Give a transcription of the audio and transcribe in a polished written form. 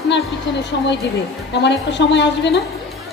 আপনার পিছনে সময় দিবে, এমন একটা সময় আসবে না?